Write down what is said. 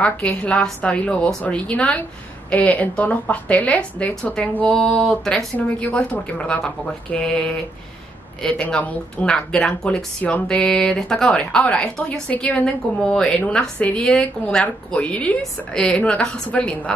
Que es la Stabilo Boss Original, en tonos pasteles. De hecho tengo tres, si no me equivoco, de esto, porque en verdad tampoco es que tenga una gran colección de destacadores. Ahora, estos yo sé que venden como en una serie como de arcoiris, en una caja súper linda.